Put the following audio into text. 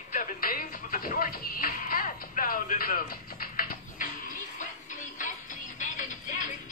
Seven names with a short E S sound in them. Meet Wesley, Leslie, Ned, and Derek.